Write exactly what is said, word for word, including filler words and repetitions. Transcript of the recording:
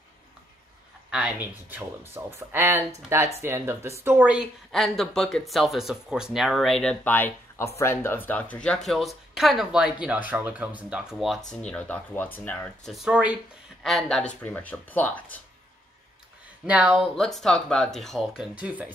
I mean, he killed himself. And that's the end of the story, and the book itself is, of course, narrated by a friend of Doctor Jekyll's, kind of like, you know, Sherlock Holmes and Doctor Watson. You know, Doctor Watson narrates the story, and that is pretty much the plot. Now, let's talk about the Hulk and Two-Face.